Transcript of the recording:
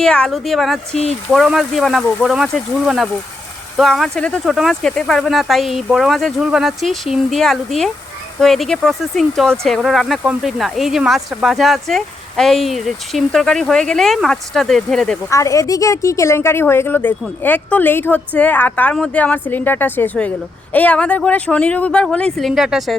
আলু দিয়ে বানাচ্ছি, বড় মাছ দিয়ে বানাবো, বড় মাছের ঝোল বানাবো। তো আমার ছেলে তো ছোটো মাছ খেতে পারবে না, তাই বড় মাছের ঝোল বানাচ্ছি শিম দিয়ে আলু দিয়ে। তো এদিকে প্রসেসিং চলছে, এখনো রান্না কমপ্লিট না। এই যে মাছ ভাজা আছে, এই শিম তরকারি হয়ে গেলে মাছটা ঢেলে দেবো। আর এদিকে কি কেলেঙ্কারি হয়ে গেল দেখুন, এক তো লেট হচ্ছে, আর তার মধ্যে আমার সিলিন্ডারটা শেষ হয়ে গেল। এই আমাদের ঘরে শনি রবিবার হলেই সিলিন্ডারটা শেষ।